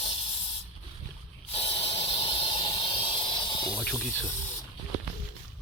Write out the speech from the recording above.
Oha, çok iyisin.